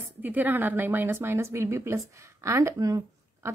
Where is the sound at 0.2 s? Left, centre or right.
Right.